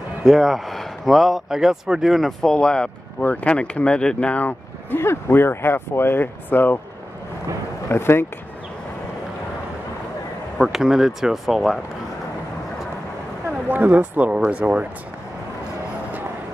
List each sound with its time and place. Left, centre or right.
0.2 s speech: centre
2.5 s speech: centre; by 6.8 s left
7.9 s speech: left
10.6 s speech: centre
13.7 s speech: right